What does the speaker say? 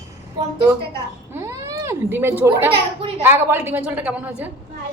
50 টাকা। ডিমের ঝোলটা 20 টাকা, 20 টাকা। আগে বল, ডিমের ঝোলটা কেমন হয়েছে?